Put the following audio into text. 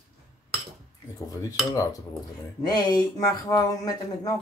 Ik hoef het niet zo rauw te proeven, nee. Nee, maar gewoon met melk.